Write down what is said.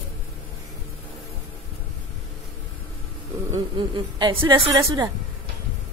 Sudah, sudah, sudah.